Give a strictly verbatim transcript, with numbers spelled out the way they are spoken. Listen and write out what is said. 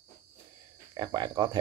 Các bạn có thể.